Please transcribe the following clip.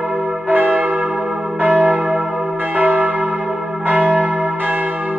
(no speech)